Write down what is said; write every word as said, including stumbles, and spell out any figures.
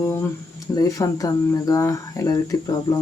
Life ಅಂತ ಅಂದ್ಮ್ಯಾಗ ಎಲ್ಲ ರೀತಿ ಪ್ರಾಬ್ಲಮ್.